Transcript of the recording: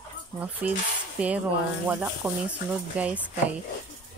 Nga feeds, pero wala ko misunod, guys, kay.